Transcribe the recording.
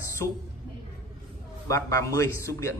Sub bát 30, sub điện.